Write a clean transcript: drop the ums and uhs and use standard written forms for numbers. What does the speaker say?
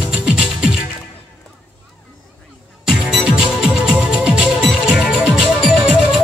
(no speech)